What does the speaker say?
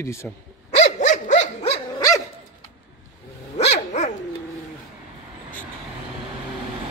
Deyirsən.